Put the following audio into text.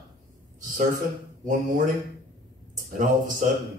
Surfing one morning, and all of a sudden,